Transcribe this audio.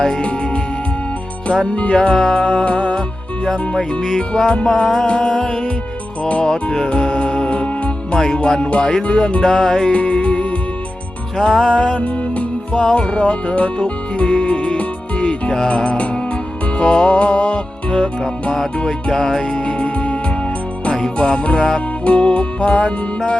สัญญา ยังไม่มีความหมาย ขอเธอไม่หวั่นไหวเรื่องใด ฉันเฝ้ารอเธอทุกทีที่จะ ขอเธอกลับมาด้วยใจ ให้ความรักผูกพันใน